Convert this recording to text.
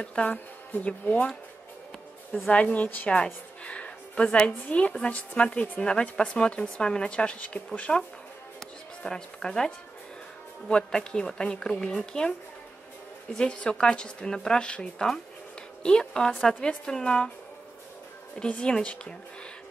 Это его задняя часть. Позади, значит, смотрите, давайте посмотрим с вами на чашечки Push-Up. Сейчас постараюсь показать. Вот такие вот они кругленькие. Здесь все качественно прошито. И, соответственно, резиночки.